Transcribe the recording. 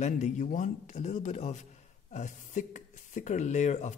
Blending, you want a little bit of a thicker layer of